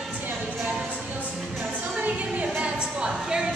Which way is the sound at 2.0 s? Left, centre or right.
Right.